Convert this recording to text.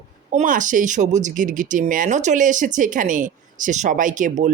ওমা, সেই সবুজ গিরগিটি ম্যানও চলে এসেছে এখানে। সে সবাইকে বলল।